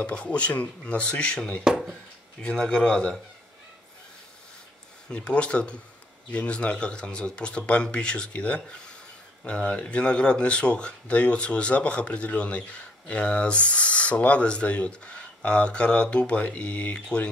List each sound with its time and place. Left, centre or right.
0.0 s speech: centre
5.1 s speech: centre